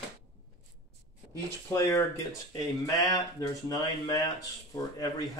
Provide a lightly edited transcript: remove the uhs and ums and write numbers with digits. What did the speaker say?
Each player gets a mat. There's 9 mats for every